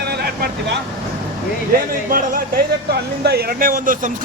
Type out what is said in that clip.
Add ಮಾಡ್ತೀವಾ? ಏನು ಇದು ಮಾಡಲ್ಲ. ಡೈರೆಕ್ಟ್ ಅಲ್ಲಿಂದ ಎರಡನೇ ಒಂದು ಸಂಸ್ಕರಣೆ.